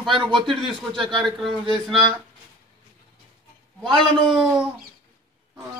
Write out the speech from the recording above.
పైన ఒత్తిడి తీసుకొచ్చే కార్యక్రమం చేసినా వాళ్ళను.